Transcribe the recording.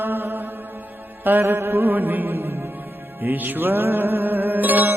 अर्पुनी ईश्वरा.